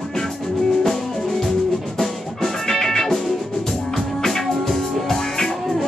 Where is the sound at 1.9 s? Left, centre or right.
Centre.